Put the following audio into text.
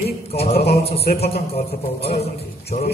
Կարգապահության, սեփական կարգապահության խնդիր։